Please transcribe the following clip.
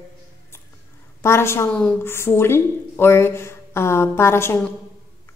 Para siyang full or para siyang